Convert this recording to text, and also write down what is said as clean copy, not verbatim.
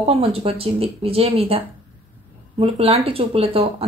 కోపం ముంచుకొచ్చింది విజయ్ మీద. ములుకులాంటి చూపులతో.